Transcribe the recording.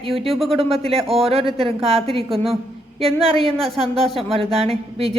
YouTube കുടുംബത്തിലെ ഓരോരുത്തരും കാത്തിരിക്കുന്നു എന്നറിയുന്ന സന്തോഷം വലുതാണ്. ബിജു.